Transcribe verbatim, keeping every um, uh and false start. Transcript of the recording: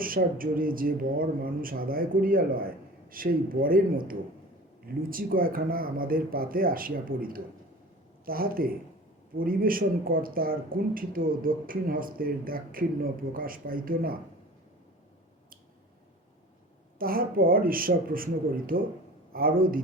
তপস্যার জোরে যে বর মানুষ আদায় করিয়া লয়, সেই বরের মতো লুচি কয়খানা আমাদের পাতে আসিয়া পড়িত। তাহাতে পরিবেশনকর্তার কুণ্ঠিত দক্ষিণ হস্তের দাক্ষিণ্য প্রকাশ পাইত না। তাহার পর ঈশ্বর প্রশ্ন করিত, আরও।